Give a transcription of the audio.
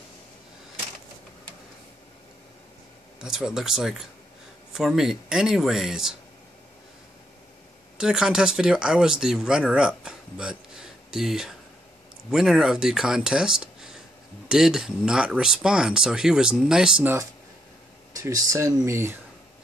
That's what it looks like for me. Anyways, did a contest video. I was the runner-up, but the winner of the contest did not respond. So he was nice enough to send me